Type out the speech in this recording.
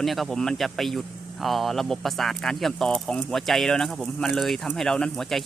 เนี่ยครับผมมันจะไปหยุด ระบบประสาทการเชื่อมต่อของหัวใจแล้วนะครับผมมันเลยทำให้เรานั้นหัวใจ